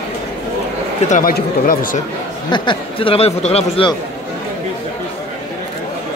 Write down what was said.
Τι τραβάει και ο φωτογράφος, ε. Τι τραβάει ο φωτογράφος, λέω.